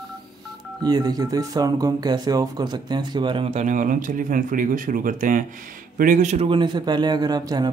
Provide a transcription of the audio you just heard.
ये देखिए, तो इस साउंड को हम कैसे ऑफ कर सकते हैं इसके बारे में बताने वाला हूँ। चलिए फ्रेंड्स, वीडियो को शुरू करते हैं। वीडियो को शुरू करने से पहले अगर आप चैनल